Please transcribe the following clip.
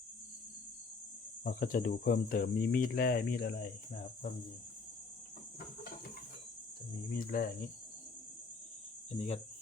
มันก็จะดูเพิ่มเติมมีมีดแร่มีดอะไรนะครับ ก็มี จะมีมีดแร่อย่างนี้ อันนี้ก็